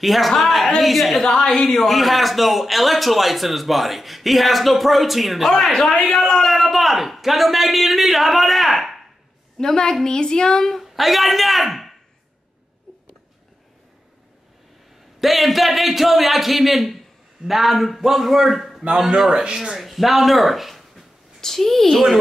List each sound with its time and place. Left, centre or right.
0.0 s a man's voice: centre
0.4 s a sound: centre
0.7 s a man's voice: centre
1.2 s a child's voice: centre
1.8 s a man's voice: centre
5.6 s a child's voice: centre
6.5 s a man's voice: centre
9.6 s a woman's voice: centre
10.8 s a man's voice: centre
15.1 s a man's voice: centre
19.4 s speech: right
19.8 s speech: centre
21.4 s a child's voice: centre